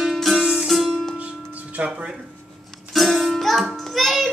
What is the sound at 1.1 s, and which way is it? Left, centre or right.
Music, right.